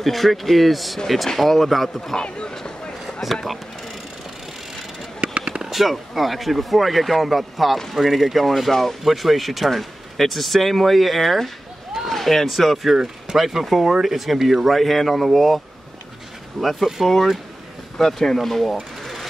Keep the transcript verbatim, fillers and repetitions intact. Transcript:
The trick is, it's all about the pop. Is it pop? So, oh, actually, before I get going about the pop, we're gonna get going about which way you should turn. It's the same way you air, and so if you're right foot forward, it's gonna be your right hand on the wall, left foot forward, left hand on the wall.